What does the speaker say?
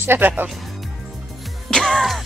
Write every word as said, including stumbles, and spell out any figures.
Shut up.